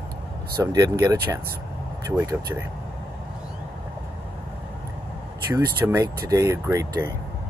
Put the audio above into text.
Some didn't get a chance to wake up today. Choose to make today a great day.